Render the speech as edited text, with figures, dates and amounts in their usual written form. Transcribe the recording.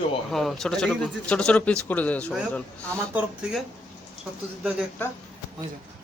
হ্যাঁ, ছোট ছোট ছোট ছোট পিস করে দেয় সবার জন্য। আমার তরফ থেকে সত্যজিৎ দাকে একটা হয়ে যাক।